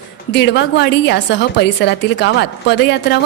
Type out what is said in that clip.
दिडवागवाडी यासह परिसरातील गावात पदयात्रा.